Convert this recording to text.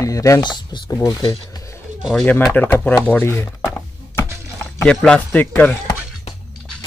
Wrench उसको बोलते हैं। और ये मेटल का पूरा बॉडी है, ये प्लास्टिक का।